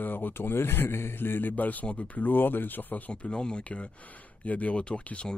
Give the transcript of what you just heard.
retourner. Les balles sont un peu plus lourdes, les surfaces sont plus lentes, donc il y a des retours qui sont